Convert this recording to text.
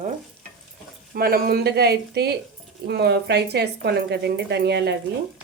మనం ముందుగా అయితే ఫ్రై చేసుకున్నాం కదండి ధనియాలు అవి.